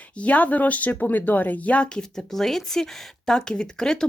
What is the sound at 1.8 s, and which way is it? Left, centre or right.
Speech, centre.